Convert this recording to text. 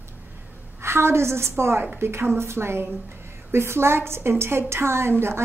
How does a spark become a flame? Reflect and take time to